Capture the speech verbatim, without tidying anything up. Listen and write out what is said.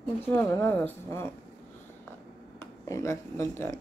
Whatsoever, none of this. Oh, that's not that.